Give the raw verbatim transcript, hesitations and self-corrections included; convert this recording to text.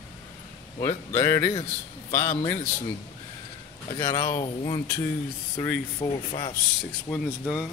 Well, there it is. Five minutes and I got all one, two, three, four, five, six windows done.